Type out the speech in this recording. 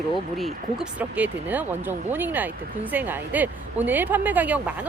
물이 고급스럽게 드는 원종 모닝라이트 군생 아이들 오늘 판매 가격 10,000원.